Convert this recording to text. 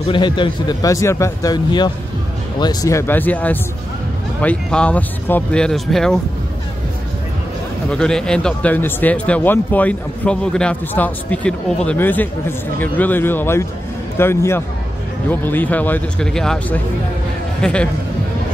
We're going to head down to the busier bit down here. Let's see how busy it is. The White Palace Club there as well. And we're going to end up down the steps. Now at one point I'm probably going to have to start speaking over the music because it's going to get really, really loud down here. You won't believe how loud it's going to get actually.